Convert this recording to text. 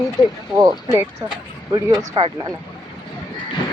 मी ते प्लेटचा व्हिडिओच काढला नाही.